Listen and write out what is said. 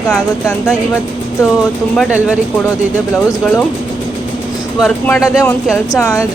ಆಗುತ್ತಂತ. ಇವತ್ತು ತುಂಬ delivery ಕೊಡೋದಿದೆ ಬ್ಲೌಸ್ಗಳು. Work ಮಾಡೋದೇ ಒಂದು ಕೆಲಸ.